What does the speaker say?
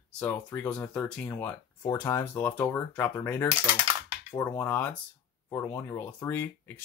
So 3 goes into 13, what, 4 times the leftover, drop the remainder. So 4 to 1 odds. 4 to 1, you roll a 3.